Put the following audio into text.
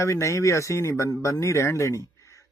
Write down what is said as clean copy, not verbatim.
وی نہیں وی اسیں نہیں بنھی رہن دینی۔